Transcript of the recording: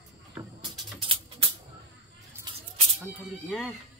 Con không vịt nhá.